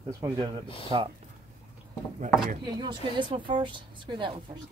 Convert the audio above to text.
This one goes up at the top. Right here. Here, you want to screw this one first? Screw that one first.